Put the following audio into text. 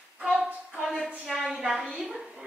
Quand le tien il arrive,